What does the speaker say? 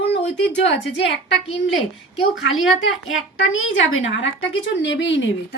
ঐতিহ্য আছে যে একটা কিনলে কেউ খালি হাতে একটা নিয়েই যাবে না, আর একটা কিছু নেবেই নেবে।